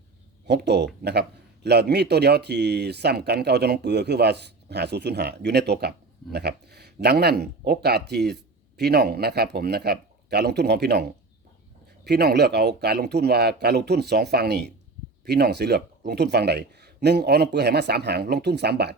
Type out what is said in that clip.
หกตัวนะครับแล้วมีตัวเดียวที่ซ้ำกันกับอจหนองปือคือว่า5005อยู่ในตัวกลับนะครับ ดังนั้นโอกาสที่พี่น้องนะครับผมนะครับการลงทุนของพี่น้อง พี่น้องเลือกเอาการลงทุนว่าการลงทุนสองฝั่งนี้ พี่น้องสิเลือกลงทุนฝั่งใดหนึ่งอน้องปือให้มาสามหางลงทุน3 บาท